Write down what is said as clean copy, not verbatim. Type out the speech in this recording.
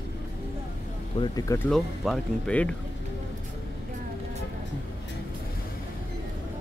पूरे टिकट लो, parking paid.